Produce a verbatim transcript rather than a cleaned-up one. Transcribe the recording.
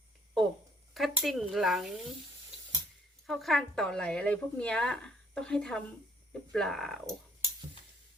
อก cutting หลัง เข้าข้างต่อไหล่อะไรพวกเนี้ยต้องให้ทำหรือเปล่า